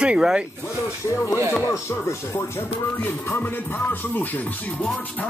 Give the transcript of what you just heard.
Street, right? Whether sale, rental, or service for temporary and permanent power solutions, see Ward's Power.